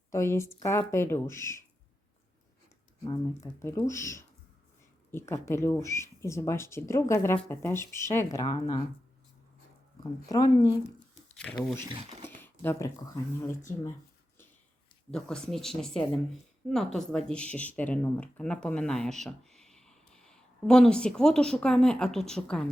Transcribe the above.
To jest kapelusz. Mamy kapelusz i kapelusz. I zobaczcie, druga zdrapka też przegrana. Kontrolnie różne. Dobre, kochani, lecimy do kosmicznej 7. No to z 24 numerka. Напоминаю, що в бонусі квоту шукаємо, а тут шукаємо.